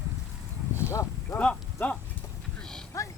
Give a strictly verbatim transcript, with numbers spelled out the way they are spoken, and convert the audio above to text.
Da, da, da.